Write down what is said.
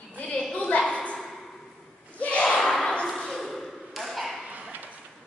You did it. Go left. Yeah, that was cute. Okay.